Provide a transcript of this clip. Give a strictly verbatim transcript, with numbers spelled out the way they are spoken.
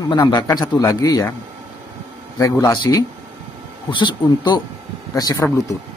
Menambahkan satu lagi ya, regulasi khusus untuk receiver Bluetooth.